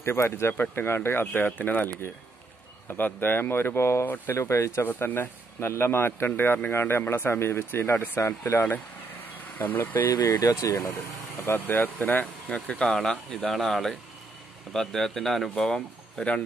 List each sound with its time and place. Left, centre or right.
0.0 s speech: left
4.0 s speech: left
4.4 s speech: left
4.8 s speech: left
10.0 s speech: left
11.4 s speech: left